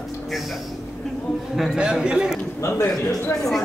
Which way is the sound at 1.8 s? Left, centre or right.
Centre.